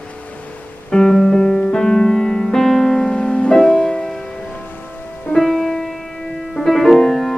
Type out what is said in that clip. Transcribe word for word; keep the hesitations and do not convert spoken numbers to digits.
(no speech)